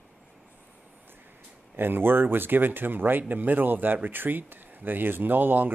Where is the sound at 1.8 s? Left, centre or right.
Right.